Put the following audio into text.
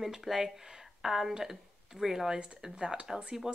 Into play and realised that Elsie was.